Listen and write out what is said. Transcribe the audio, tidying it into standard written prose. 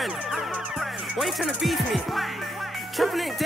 Why you tryna beef me? Trapping ain't dead.